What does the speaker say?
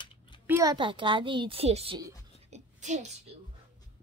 Be right back. I need tissue. Tissue.